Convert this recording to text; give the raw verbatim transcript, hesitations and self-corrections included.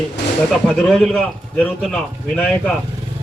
గత పది రోజులుగా జరుగుతున్న వినాయక.